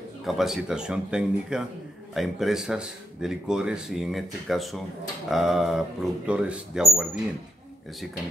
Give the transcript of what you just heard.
Capacitación técnica a empresas de licores y en este caso a productores de aguardiente. Es decir,